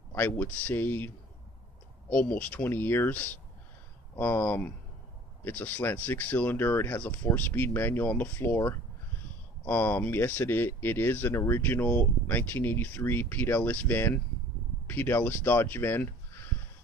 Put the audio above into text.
I would say, almost 20 years. It's a slant 6-cylinder. It has a 4-speed manual on the floor. Yes, it is an original 1983 Pete Ellis van, Pete Ellis Dodge van.